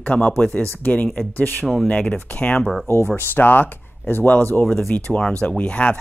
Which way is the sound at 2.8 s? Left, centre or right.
Left.